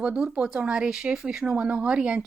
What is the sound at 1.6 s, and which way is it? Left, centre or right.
Speech, right.